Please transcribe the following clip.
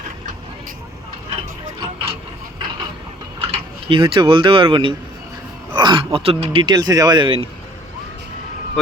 কি হচ্ছে বলতে পারবো নি, অত ডিটেলসে যাওয়া যাবে না।